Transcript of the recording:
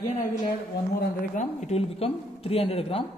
Again I will add one more 100 gram, it will become 300 gram.